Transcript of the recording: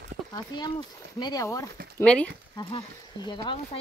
Hacíamos media hora. ¿Media? Ajá. Y llegábamos.